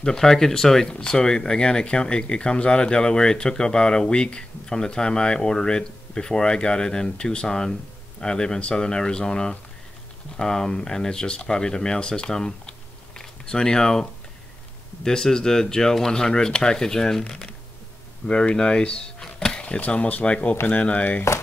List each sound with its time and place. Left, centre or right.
0.0 s speech: centre
15.0 s speech: centre; by 21.2 s left